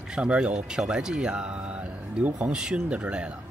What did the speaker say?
上边有漂白剂啊、硫磺熏的之类的。